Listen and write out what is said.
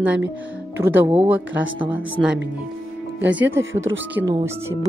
Трудового Красного Знамени. Газета «Федоровские новости».